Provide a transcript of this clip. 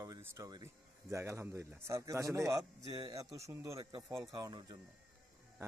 Strawberry. যাক আলহামদুলিল্লাহ। স্যারকে ধন্যবাদ যে এত সুন্দর একটা ফল খাওয়ানোর জন্য।